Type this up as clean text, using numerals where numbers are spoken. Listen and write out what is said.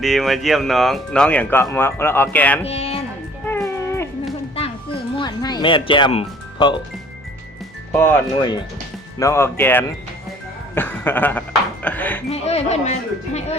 ดีมาเยี่ยมน้อง น้องอย่างก็มาแล้วออร์แกน แกน มันคนตั้งชื่อม่วนให้ แม่แจม พ่อหนุ่ยน้องออร์แกน ให้เอ้ยเพิ่นมาให้เอ้ย